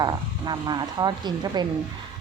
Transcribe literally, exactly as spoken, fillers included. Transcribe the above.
นำมาทอดกินก็เป็น